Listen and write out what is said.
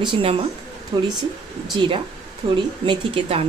सी नमक, थोड़ी सी जीरा, थोड़ी मेथी के दाने।